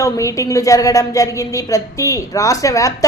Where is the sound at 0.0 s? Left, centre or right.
Centre.